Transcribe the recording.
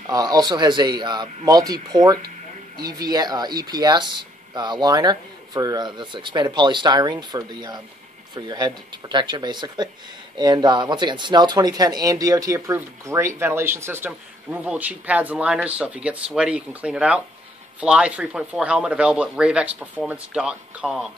Also has a multi-port EPS liner for that's expanded polystyrene for your head to protect you, basically. And once again, Snell 2010 and DOT approved. Great ventilation system. Removable cheek pads and liners, so if you get sweaty, you can clean it out. Fly 3.4 helmet available at ravexperformance.com.